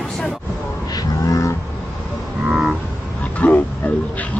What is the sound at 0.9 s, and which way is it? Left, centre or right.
Vehicle, left.